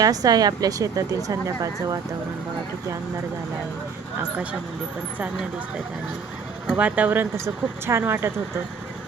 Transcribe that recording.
असं आहे आपल्या शेतातील संध्याकाळचं वातावरण. बघा किती अंधार झाला आहे, आकाशामध्ये पण चांदण्या दिसत आहेत आणि वातावरण तसं खूप छान वाटत होतं.